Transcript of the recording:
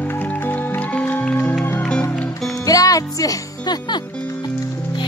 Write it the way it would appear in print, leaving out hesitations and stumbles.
Grazie.